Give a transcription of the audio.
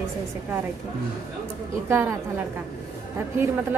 ऐसे ऐसे कह रही थी, ये कह रहा था लड़का। तो फिर मतलब।